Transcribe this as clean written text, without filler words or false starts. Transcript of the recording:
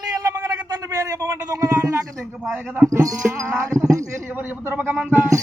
ఎల్లమ్మ గనక తండ్రి పేరు చెప్పమంటే దొంగదాని నాకు దెంకపాయ కదా. నాకు తండ్రి పేరు ఎవరు చెబుతారు భగవంతా?